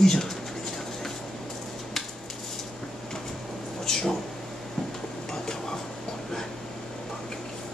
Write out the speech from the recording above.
いいじゃない、できたね。もちろんバターはこれね、パンケーキ。